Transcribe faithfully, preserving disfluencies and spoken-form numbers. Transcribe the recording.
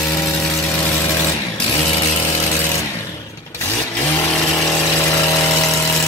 (no speech)